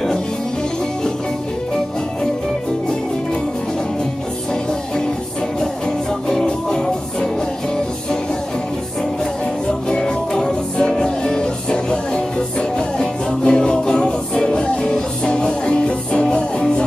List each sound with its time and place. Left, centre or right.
5.6 s music: centre
9.8 s music: centre